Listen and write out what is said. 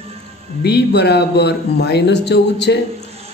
બી બરાબર -14 છે.